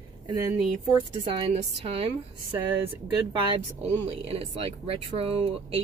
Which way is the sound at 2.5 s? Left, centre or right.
Centre.